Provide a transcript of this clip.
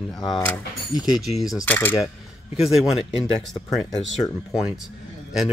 EKGs and stuff like that, because they want to index the print at certain points. And